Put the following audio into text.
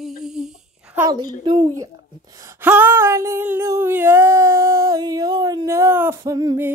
Hallelujah. Hallelujah. You're enough for me.